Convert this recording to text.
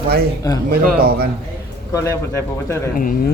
ไฟต์ไม่ต้องต่อกัน ก็แล้วแต่โปรโมเตอร์เลย อืม